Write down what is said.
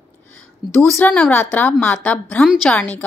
दूसरा नवरात्रा माता ब्रह्मचारिणी का।